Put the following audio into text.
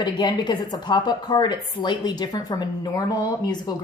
But again, because it's a pop-up card, it's slightly different from a normal musical.